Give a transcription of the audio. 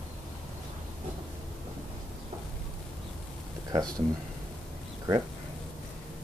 The custom grip.